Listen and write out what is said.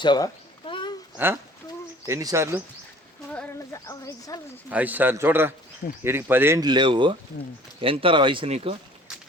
చూసావా? ఆ? ఎన్నిసార్లు? 5 సార్లు. చూడరా, వీడికి 10 ఏంట్లు లేవు. ఎంత వయసు నీకు?